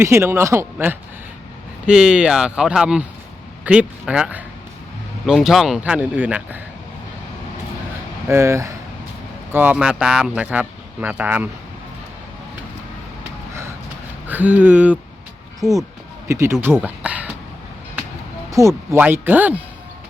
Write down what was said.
พี่ๆน้องๆนะ ที่เขาทำ คลิปนะฮะ ลงช่องท่านอื่นๆน่ะ เออ ก็มาตามนะครับ มาตาม คือ พูดผิดๆถูกๆอ่ะ พูดไวเกิน